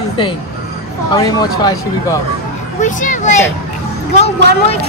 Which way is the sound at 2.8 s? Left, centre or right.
Left.